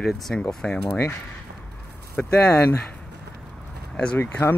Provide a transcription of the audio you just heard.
Single family. But then as we come